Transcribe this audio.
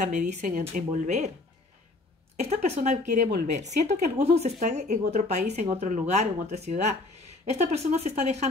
Me dicen en volver. Esta persona quiere volver. Siento que algunos están en otro país, en otro lugar, en otra ciudad. Esta persona se está dejando.